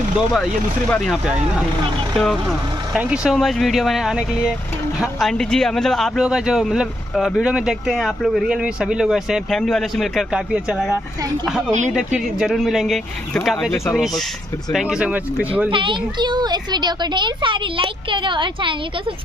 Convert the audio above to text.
दो बार, ये दूसरी बार यहाँ पे आई ना। तो thank you so much video में आने के लिए आंटी जी। मतलब आप लोगों का जो मतलब वीडियो में देखते हैं आप लोग रियल में सभी लोग ऐसे हैं, फैमिली वालों से मिलकर काफ़ी अच्छा लगा। उम्मीद है फिर ज़रूर मिलेंगे। तो काफ़ी please thank you so much, कुछ बोल दीजिए। Thank you. इस वीडियो को ढेर सारी लाइक करो और चैनल को।